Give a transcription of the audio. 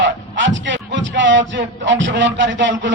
আজকে কুচকাওয়াজে অংশগ্রহণকারী দলগুলো।